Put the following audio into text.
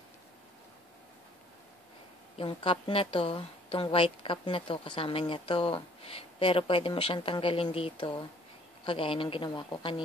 Yung cup na to, itong white cup na to, kasama niya to. Pero pwede mo siyang tanggalin dito, kagaya ng ginawa ko kanina.